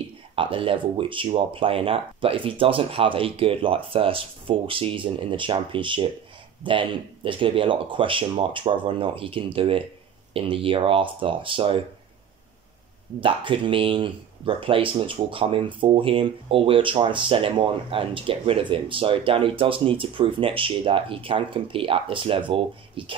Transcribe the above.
At the level which you are playing at. But if he doesn't have a good first full season in the Championship, then there's going to be a lot of question marks whether or not he can do it in the year after. So that could mean replacements will come in for him, or we'll try and sell him on and get rid of him. So Danny does need to prove next year that he can compete at this level. He